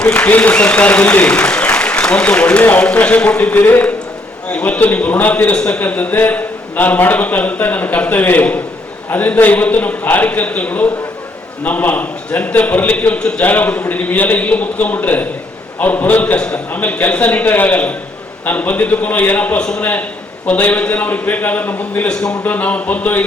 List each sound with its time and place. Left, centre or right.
0.0 s speech: left
13.4 s speech: left
19.5 s a man's voice: centre